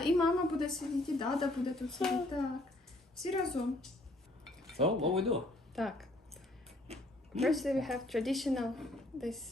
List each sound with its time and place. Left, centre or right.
0.0 s a woman's voice: centre
4.9 s speech: centre
6.8 s a sound: centre
7.4 s a woman's voice: centre